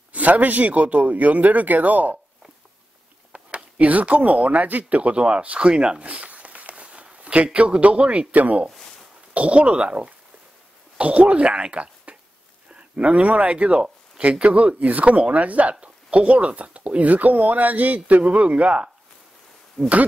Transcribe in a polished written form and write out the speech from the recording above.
寂しいことを読んでるけど、いずこも同じってことは救いなんです。結局どこに行っても心だろ、心じゃないかって。何もないけど結局いずこも同じだと、心だと、いずこも同じって部分がぐっ